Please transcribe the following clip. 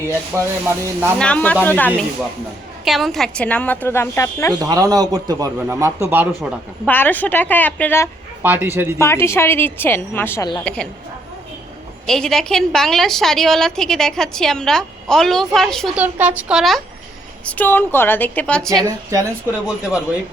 একবারে মানে নাম নামমাত্র দামে। দিব আপনার। কেমন থাকছে নামমাত্র দামটা আপনার? তো ধারণাও করতে পারবে না, মাত্র 1200 টাকা। 1200 টাকায় আপনারা পাটি শাড়ি দিয়ে দিব। পার্টি শাড়ি দিচ্ছেন, মাশাল্লাহ। দেখেন, এই যে দেখেন, বাংলার শাড়িওয়ালা থেকে দেখাচ্ছি আমরা, অল ওভার সুতোর কাজ করা, স্টোন করা, দেখতে পাচ্ছেন। চ্যালেঞ্জ করে বলতে পারবো এই।